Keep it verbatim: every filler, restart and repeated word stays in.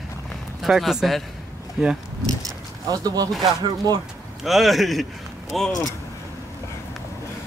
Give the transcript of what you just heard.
That's not bad. Yeah. I was the one who got hurt more. Hey. Oh.